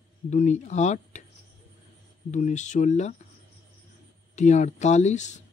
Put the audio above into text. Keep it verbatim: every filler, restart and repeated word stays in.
दूनी आठ, दूनी सोलह, तीन अड़तालीस।